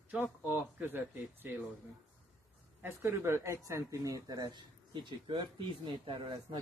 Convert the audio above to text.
Csak a közepét célozni. Ez körülbelül 1 cm-es kicsi kör, 10 méterről ez